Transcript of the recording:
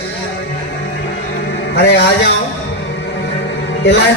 అరే ఆజాం, ఇలాంటి.